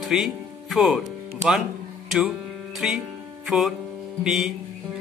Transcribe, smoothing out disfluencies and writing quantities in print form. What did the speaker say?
3 4 1 2 3 4 P.